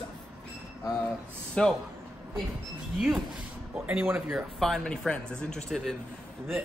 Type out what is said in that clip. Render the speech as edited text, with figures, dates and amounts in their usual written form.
So, if you or any one of your fine many friends is interested in this,